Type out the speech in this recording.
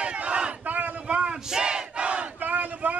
Taliban. Taliban.